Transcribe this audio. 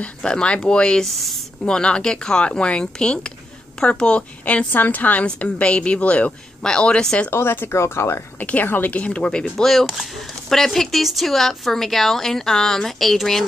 But my boys will not get caught wearing pink, purple, and sometimes baby blue. My oldest says, oh, that's a girl color. I can't hardly get him to wear baby blue. But I picked these two up for Miguel and Adrian.